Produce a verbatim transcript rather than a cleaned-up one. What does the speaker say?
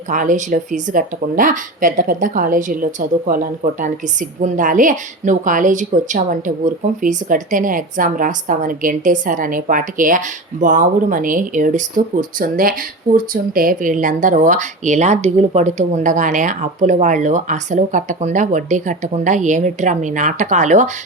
కాలేజీలో ఫీజు కట్టకుండా పెద్ద పెద్ద కాలేజీల్లో చదువుకోవాలనుకోవటానికి సిగ్గుండాలి. నువ్వు కాలేజీకి వచ్చావంటే ఊరుకోం, ఫీజు కడితేనే ఎగ్జామ్ రాస్తావని గెంటేశారనే పాటికి బావుడుమని ఏడుస్తూ కూర్చుంది. కూర్చుంటే వీళ్ళందరూ ఇలా దిగులు పడుతూ ఉండగానే అప్పుల వాళ్ళు అసలు కట్టకుండా వడ్డీ కట్టకుండా ఏమిట్రా మీ నాటకాలు?